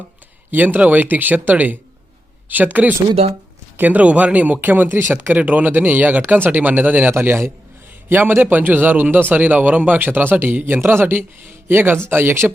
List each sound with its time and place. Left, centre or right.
0.5 s speech: right
5.3 s speech: right
7.1 s a man's voice: right
8.4 s speech: right
11.0 s speech: right
12.0 s speech: right